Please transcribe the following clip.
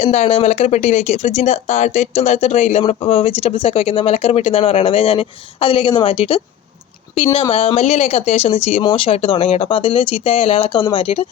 എന്താണ് മലക്കറി പെട്ടിയിലേക്ക്, ഫ്രിഡ്ജിന്റെ താഴത്തെ ഏറ്റവും താഴത്തെ ട്രേയിൽ നമ്മുടെ വെജിറ്റബിൾസൊക്കെ വയ്ക്കുന്ന മലക്കറി പെട്ടി എന്നാണ് പറയണത്. ഞാൻ അതിലേക്കൊന്ന് മാറ്റിയിട്ട് പിന്നെ മല്ലിയിലൊക്കെ അത്യാവശ്യം ഒന്ന് മോശമായിട്ട് തുടങ്ങി കേട്ടോ. അപ്പോൾ അതിൽ ചീത്തയായ ഇലകളൊക്കെ ഒന്ന് മാറ്റിയിട്ട്.